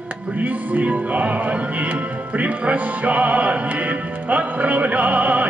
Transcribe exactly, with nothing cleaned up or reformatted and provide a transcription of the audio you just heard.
При свидании, при прощании отправляй.